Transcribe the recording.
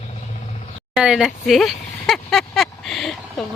আরে ডাকছি।